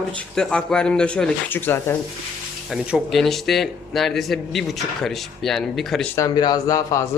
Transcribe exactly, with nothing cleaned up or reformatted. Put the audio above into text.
Çıktı. Akvaryum da şöyle küçük zaten. Hani çok geniş değil. Neredeyse bir buçuk karış. Yani bir karıştan biraz daha fazla.